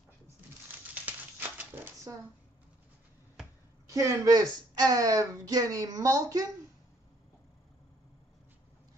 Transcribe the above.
Jason Spezza. Canvas, Evgeny Malkin.